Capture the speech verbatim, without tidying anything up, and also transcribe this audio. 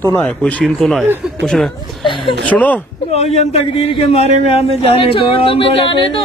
तो ना है कोई सीन तो ना है कुछ ना। सुनो। हम तकदीर के मारे में हमें जाने दो, हम बड़े।